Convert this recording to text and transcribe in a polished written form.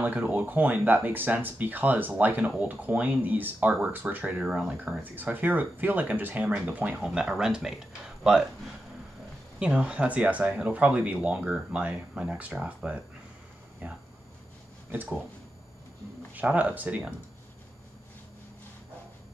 Like an old coin, that makes sense because like an old coin, these artworks were traded around like currency. So I feel like I'm just hammering the point home that Arendt made. But, you know, that's the essay. It'll probably be longer, my next draft, but yeah, it's cool. Shout out Obsidian.